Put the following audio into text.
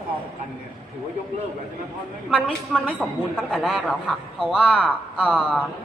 พอกันเนี่ยถือว่ายกเลิกแล้วใช่ไหมเพราะ มันไม่สมบูรณ์ตั้งแต่แรกแล้วค่ะ เพราะว่า